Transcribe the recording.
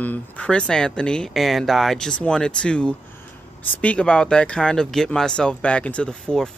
Chris Anthony, and I just wanted to speak about that, kind of get myself back into the forefront.